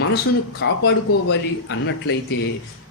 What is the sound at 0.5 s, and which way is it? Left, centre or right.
Speech, left.